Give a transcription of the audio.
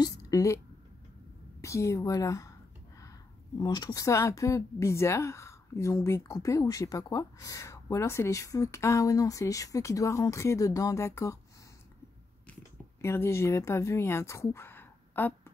Juste les pieds, voilà. Bon, je trouve ça un peu bizarre. Ils ont oublié de couper ou je sais pas quoi. Ou alors c'est les cheveux. Ah ouais, non, c'est les cheveux qui doivent rentrer dedans, d'accord. Regardez, j'avais pas vu, il y a un trou. Hop.